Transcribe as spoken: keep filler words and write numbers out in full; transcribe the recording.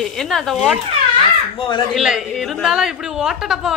என்ன அந்த ஓட்ட இல்ல இருந்தாலும் இப்படி ஓட்ட டப்பா.